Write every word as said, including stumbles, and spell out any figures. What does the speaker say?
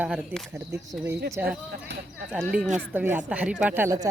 हार्दिक हार्दिक शुभेच्छा. चालली मस्त मी आता हरिपाठाला.